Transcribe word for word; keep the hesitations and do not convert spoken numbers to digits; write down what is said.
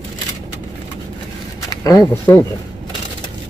I have a soda.